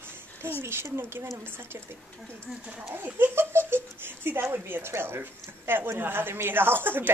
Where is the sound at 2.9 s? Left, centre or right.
Right.